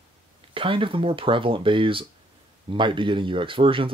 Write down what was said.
Kind of the more prevalent bays might be getting UX versions.